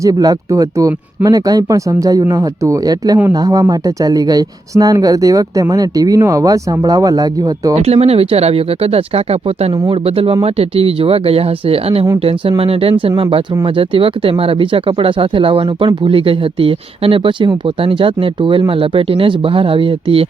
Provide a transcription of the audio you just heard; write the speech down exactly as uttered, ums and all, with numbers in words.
અજીબ લાગતું હતું. મને કંઈ પણ સમજાયું ન હતું, એટલે હું નાહવા માટે ચાલી ગઈ. સ્નાન કરતી વખતે મને ટીવીનો અવાજ સંભળાવા લાગ્યો હતો, એટલે મને વિચાર આવ્યો કે કદાચ કાકા પોતાનું મૂડ બદલવા માટે ટીવી જોવા ગયા હશે. અને હું ટેન્શનમાં ને ટેન્શનમાં બાથરૂમમાં જતી વખતે મારા બીજા કપડાં સાથે લાવવાનું પણ ભૂલી ગઈ હતી. અને પછી હું પોતાની જાતને ટુવેલમાં લપેટીને જ બહાર આવી હતી.